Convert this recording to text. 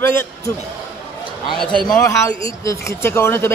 Bring it to me. I'm gonna tell you more how you eat this chicken.